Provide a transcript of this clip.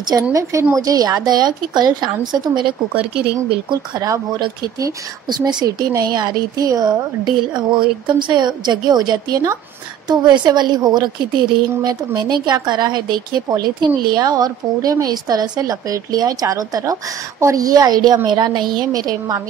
Kitchen में। फिर मुझे याद आया कि कल शाम से तो मेरे कुकर की रिंग बिल्कुल ख़राब हो रखी थी, उसमें सीटी नहीं आ रही थी, डील वो एकदम से जगह हो जाती है ना, तो वैसे वाली हो रखी थी रिंग में। तो मैंने क्या करा है, देखिए पॉलीथीन लिया और पूरे में इस तरह से लपेट लिया है चारों तरफ। और ये आइडिया मेरा नहीं है, मेरे मामी।